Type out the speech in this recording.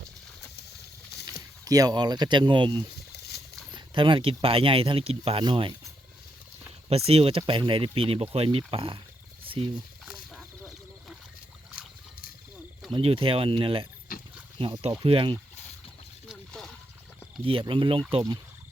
เกี่ยวออกแล้วก็จะงม ทางนั้นกินปลาใหญ่ ทางนี้กินปลาน้อย ปลาซิวก็จักไปทางไหนในปีนี้บ่ค่อยมีปลาซิว มันอยู่แถวอันนั่นแหละ เหง้าตอเฟือง เหยียบแล้วมันลงตม